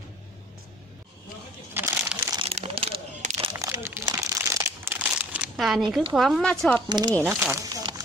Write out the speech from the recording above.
ค่ะนี่คือของมาช็อปมื้อนี้นะคะ